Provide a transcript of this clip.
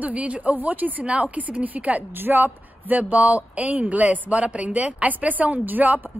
Do vídeo eu vou te ensinar o que significa drop the ball em inglês. Bora aprender? A expressão drop